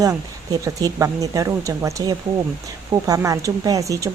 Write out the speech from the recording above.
อง เทพสถิตบำเหน็จณรงค์จังหวัดชัยภูมิ ภูผาม่านชุมแพสีชม